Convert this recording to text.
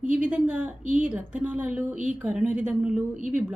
ఈ విధంగా ఈ రక్తనాళాలు, ఈ కరోనరీ ధమనులు ఇవి